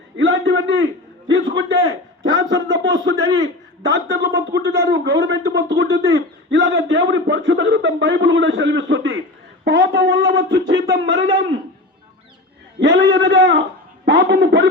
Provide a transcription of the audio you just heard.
ఇలాంటివన్నీ తీసుకుంటే క్యాన్సర్ జబ్బు వస్తుంది అని డాక్టర్లు మొత్తుకుంటున్నారు, గవర్నమెంట్ మొత్తుకుంటుంది. ఇలాగ దేవుని పరిశుద్ధ గ్రంథం బైబిల్ కూడా సెలవిస్తుంది. పాపం వల్ల వచ్చు జీతం మరణం. ఎలయనగా పాపము.